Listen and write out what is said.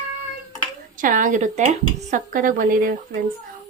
ಚೆನ್ನಾಗಿರುತ್ತೆ. ಸಕ್ಕತ್ತಾಗಿ ಬಂದಿದೆ ಫ್ರೆಂಡ್ಸ್.